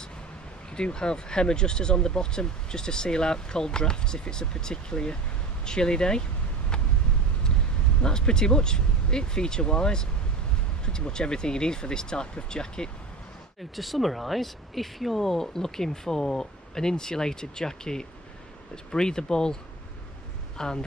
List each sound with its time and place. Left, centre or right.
0.7 s speech: left
8.0 s speech: left
13.7 s speech: centre